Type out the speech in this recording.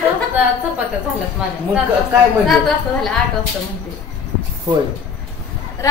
वाजता चपात्या झाल्यात माझ्या. मग काय म्हणजे? 7 वाजता झाल्या, 8 वाजता म्हणते. होय.